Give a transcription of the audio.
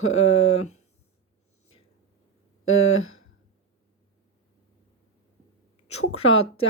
Çok rahat.